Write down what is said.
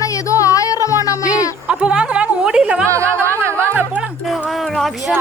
ஏதோ ஆயிரமா நம்ம. அப்ப வாங்க வாங்க, ஓடிடல, வாங்க வாங்க வாங்க வாங்க போலாம்.